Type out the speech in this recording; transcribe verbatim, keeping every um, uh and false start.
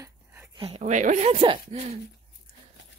Okay, wait, we're not done.